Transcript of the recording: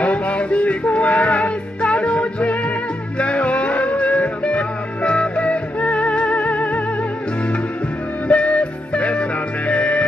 Como si fuera esta noche la última vez. Bésame.